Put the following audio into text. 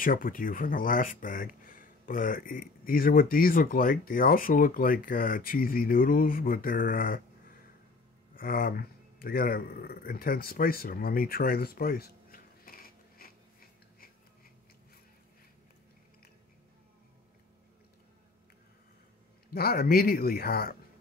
Up with you from the last bag, but these are what these look like. They also look like Cheezie noodles, but they're they got an intense spice in them. Let me try the spice. Not immediately hot.